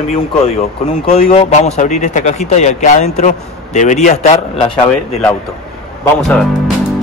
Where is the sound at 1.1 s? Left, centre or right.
Left.